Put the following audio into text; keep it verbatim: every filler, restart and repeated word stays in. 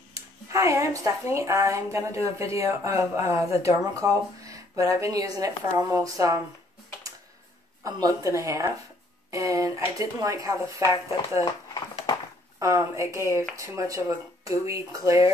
Hi, I'm Stephanie. I'm going to do a video of uh, the Dermacol, but I've been using it for almost um, a month and a half, and I didn't like how the fact that the um, it gave too much of a gooey glare.